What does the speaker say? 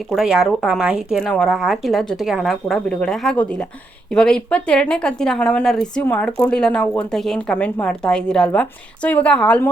ಕೂಡ ಯಾರೂ ಆ ಮಾಹಿತಿಯನ್ನು ಹೊರ ಹಾಕಿಲ್ಲ. ಜೊತೆಗೆ ಹಣ ಕೂಡ ಬಿಡುಗಡೆ ಆಗೋದಿಲ್ಲ. ಇವಾಗ 22ನೇ ಕಂತಿನ ಹಣವನ್ನು ರಿಸೀವ್ ಮಾಡ್ಕೊಂಡಿಲ್ಲ ನಾವು ಅಂತ ಏನು ಕಮೆಂಟ್ ಮಾಡ್ತಾ ಇದ್ದೀರಲ್ವಾ? ಸೊ ಇವಾಗ ಆಲ್ಮೋಸ್ಟ್.